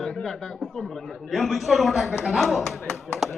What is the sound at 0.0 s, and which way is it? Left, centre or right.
A man's voice, centre.